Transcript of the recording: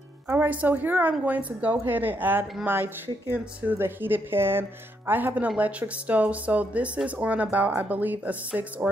All right, so here I'm going to go ahead and add my chicken to the heated pan. I have an electric stove, so this is on about, I believe, a 6 or